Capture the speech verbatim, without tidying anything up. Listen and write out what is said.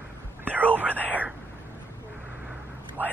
They're over there. Why